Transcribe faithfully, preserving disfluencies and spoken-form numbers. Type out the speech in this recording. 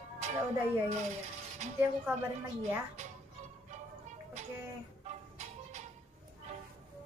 Ya udah, iya iya iya. Nanti aku kabarin lagi ya. Oke.